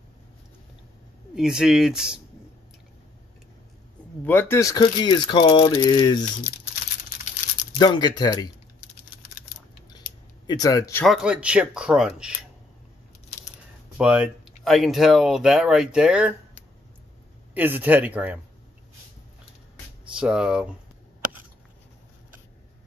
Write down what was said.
You can see it's what this cookie is called is Dunkateddy. It's a chocolate chip crunch. But I can tell that right there is a Teddy Graham. So.